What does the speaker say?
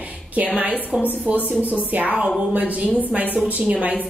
Que é mais como se fosse um social ou uma jeans mais soltinha, mais